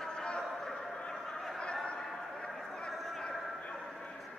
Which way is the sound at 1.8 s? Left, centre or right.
Left.